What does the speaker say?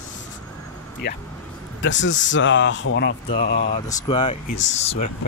Yeah, this is one of the square is.